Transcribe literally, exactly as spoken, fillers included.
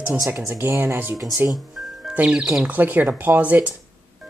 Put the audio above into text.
fifteen seconds again, as you can see. Then you can click here to pause it.